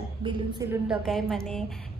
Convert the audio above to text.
Balloon saloon লগাই মানে।